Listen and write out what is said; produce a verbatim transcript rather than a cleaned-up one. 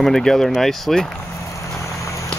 Coming together nicely.